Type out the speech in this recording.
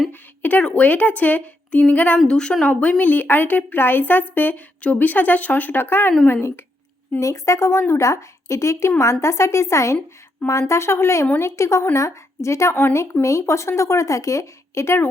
এটার ওয়েট আছে 3 গ্রাম 290 মিলি আর এটার প্রাইস আসবে 24,600 টাকা আনুমানিক। নেক্সট দেখো বন্ধুরা, এটি একটি মান্তাসা ডিজাইন। মান্তাসা হলো এমন একটি গহনা যেটা অনেক মেয়েই পছন্দ করে থাকে। এটার